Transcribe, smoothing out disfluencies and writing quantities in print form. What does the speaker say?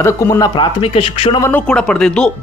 ಅದಕ್ಕೂ ಮುನ್ನ ಪ್ರಾಥಮಿಕ ಶಿಕ್ಷಣವನ್ನು ಕೂಡ ಪಡೆದಿದ್ದು.